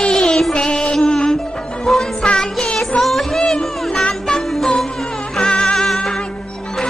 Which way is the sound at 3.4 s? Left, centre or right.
Centre.